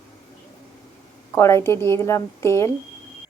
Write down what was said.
কড়াইতে দিয়ে দিলাম তেল।